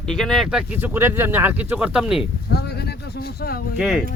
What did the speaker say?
এখানে একটা কিছু করে দিতাম না, আর কিছু করতাম নি। স্যার, এখানে একটা সমস্যা। কে?